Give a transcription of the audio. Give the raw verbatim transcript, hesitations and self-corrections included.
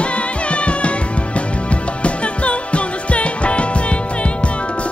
It's not gonna stay.